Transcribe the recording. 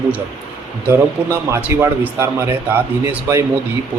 મુજબ ધરમપુરના માછીવાડ વિસ્તારમાં રહેતા દિનેશભાઈ મોદી.